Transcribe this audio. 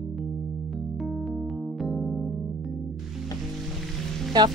Ja,